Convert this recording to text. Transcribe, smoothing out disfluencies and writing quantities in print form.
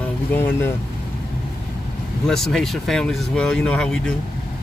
We're going to bless some Haitian families as well. You know how we do.